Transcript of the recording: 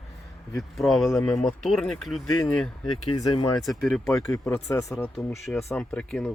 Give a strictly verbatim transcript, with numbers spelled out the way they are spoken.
Відправили ми моторник людині, який займається перепайкою процесора, тому що я сам прикинув.